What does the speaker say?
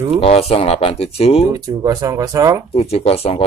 087 700 700.